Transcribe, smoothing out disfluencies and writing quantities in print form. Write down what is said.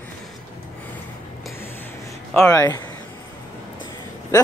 Alright.